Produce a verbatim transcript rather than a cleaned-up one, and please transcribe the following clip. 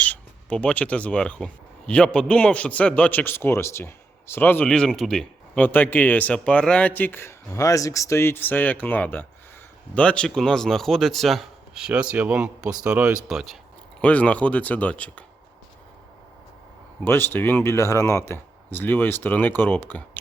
Побачите зверху. Я подумав, що це датчик скорості. Сразу лізем туди. Отакий ось апаратик, газик стоїть, все як надо. Датчик у нас знаходиться. Зараз я вам постараюсь дати. Ось знаходиться датчик. Бачите, він біля гранати з лівої сторони коробки.